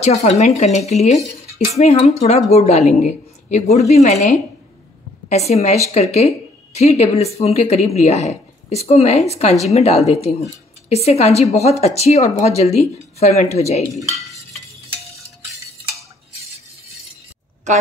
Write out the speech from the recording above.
अच्छा फर्मेंट करने के लिए इसमें हम थोड़ा गुड़ डालेंगे। ये गुड़ भी मैंने ऐसे मैश करके 3 टेबलस्पून के करीब लिया है। इसको मैं इस कांजी में डाल देती हूँ। इससे कांजी बहुत अच्छी और बहुत जल्दी फर्मेंट हो जाएगी।